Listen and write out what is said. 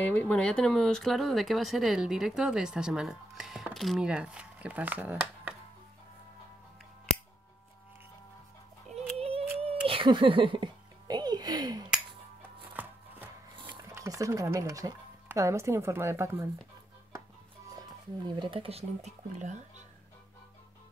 Bueno, ya tenemos claro de qué va a ser el directo de esta semana. Mirad, qué pasada. Aquí estos son caramelos, ¿eh? Además tienen forma de Pac-Man. Libreta que es lenticular.